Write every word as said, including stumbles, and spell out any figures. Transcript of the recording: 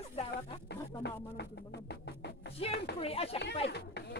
Dawa ka. Tama man ang mga. Siyempre, asyak pa.